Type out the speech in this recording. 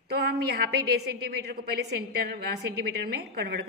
तो हम यहाँ पे डेसीमीटर को पहले सेंटीमीटर में कन्वर्ट।